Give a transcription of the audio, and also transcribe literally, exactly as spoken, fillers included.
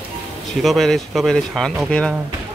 士多啤梨，士多啤梨橙 OK 啦。